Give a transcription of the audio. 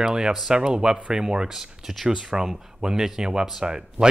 Generally have several web frameworks to choose from when making a website.